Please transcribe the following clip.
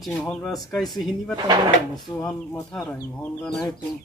Chinghon ra sky si hini ba tame labangso aphan matha ra inghon ra nangtum.